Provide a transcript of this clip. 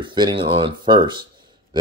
Fitting on first.